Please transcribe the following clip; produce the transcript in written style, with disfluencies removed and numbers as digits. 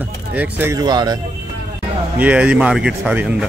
एक से एक जुगाड़ है। ये है जी मार्केट सारी अंदर।